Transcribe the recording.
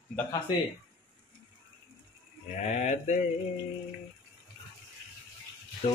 दखासे। ये दे।